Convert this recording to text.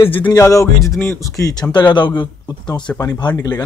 जितनी ज़्यादा होगी, जितनी उसकी क्षमता ज़्यादा होगी, उतना उससे पानी बाहर निकलेगा।